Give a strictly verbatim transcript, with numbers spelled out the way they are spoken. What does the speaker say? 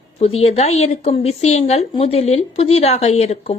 புதியதாய் இருக்கும் விஷயங்கள் முதலில் புதிராக இருக்கும்.